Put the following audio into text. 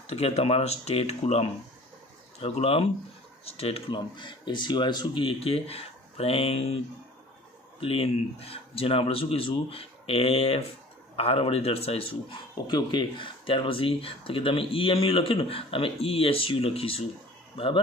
તો કે તમારા સ્ટેટ કુલમ. કયો coulomb? State coulomb. એ સિવાય શું કહીએ કે ફ્રેન્કલિન, જેને આપણે શું કહીશું? FR વડે દર્શાવીશું. ઓકે. ત્યાર પછી તો કે તમે EMU લખ્યું ને, અમે ESU લખીશું, બરાબર.